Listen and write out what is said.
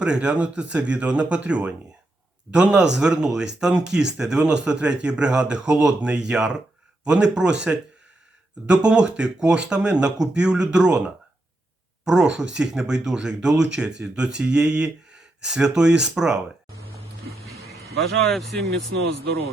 Переглянути це відео на Патреоні. До нас звернулись танкісти 93-ї бригади «Холодний Яр». Вони просять допомогти коштами на купівлю дрона. Прошу всіх небайдужих долучитись до цієї святої справи. Бажаю всім міцного здоров'я.